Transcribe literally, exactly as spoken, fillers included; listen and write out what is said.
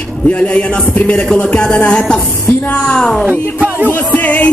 E olha aí a nossa primeira colocada na reta final. E com vocês.